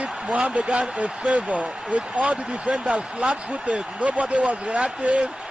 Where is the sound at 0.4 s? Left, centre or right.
Centre.